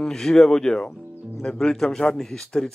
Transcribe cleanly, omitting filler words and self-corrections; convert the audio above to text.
živé vodě, jo. Nebyly tam žádný hysterické.